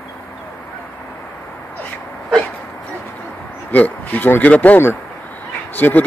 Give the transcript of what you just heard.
Look, he's gonna get up on her. See him put